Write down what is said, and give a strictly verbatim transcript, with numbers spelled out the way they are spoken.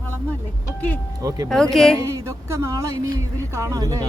വളർന്നല്ലേ? Okay. Okay. Okay. ഇതൊക്കെ നാളെ ഇനി ഇതിൽ കാണാം അല്ലേ?